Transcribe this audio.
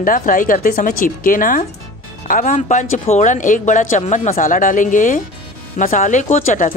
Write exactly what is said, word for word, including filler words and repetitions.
अंडा फ्राई करते समय चिपके ना। अब हम पंच फोड़न एक बड़ा चम्मच मसाला डालेंगे। मसाले को चटक।